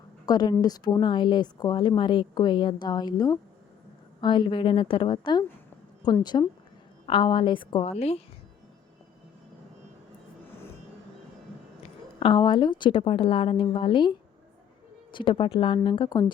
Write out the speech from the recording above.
ఒక 2 spoon oil వేసుకోవాలి, మరీ ఎక్కువ వేయద్దు ఆయిల్. ఆయిల్ వేడైన తర్వాత కొంచెం ఆవాలు వేసుకోవాలి. ఆవాలు చిటపటలాడనివ్వాలి. చిటపటలాడినాక కొంచెం.